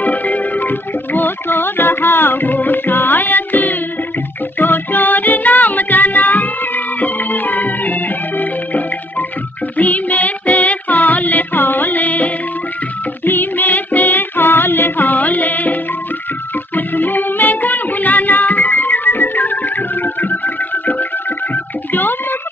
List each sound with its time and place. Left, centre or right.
0.0 s music: left